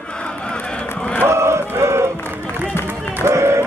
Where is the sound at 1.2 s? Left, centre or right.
Right.